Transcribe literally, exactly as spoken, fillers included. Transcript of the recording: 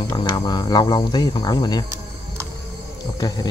Bạn nào mà lâu lâu tí thì thông cảm với mình nha. Ok.